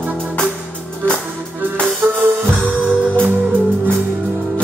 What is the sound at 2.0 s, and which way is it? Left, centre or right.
Music, right.